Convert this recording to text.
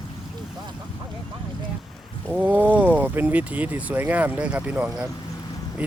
โอ้ เป็นวิถีที่สวยงามเด้อครับพี่น้องครับ